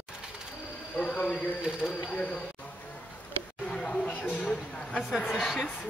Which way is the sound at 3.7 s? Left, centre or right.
Centre.